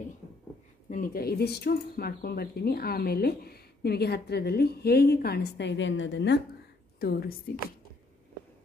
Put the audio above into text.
ನಾನೀಗ ಇದಿಷ್ಟು ಮಾಡ್ಕೊಂಬರ್ತೀನಿ, ಆಮೇಲೆ ನಿಮಗೆ ಹತ್ತಿರದಲ್ಲಿ ಹೇಗೆ ಕಾಣಿಸ್ತಾ ಇದೆ ಅನ್ನೋದನ್ನು ತೋರಿಸ್ತೀನಿ.